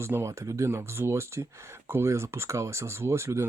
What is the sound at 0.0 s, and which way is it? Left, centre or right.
Speech, right.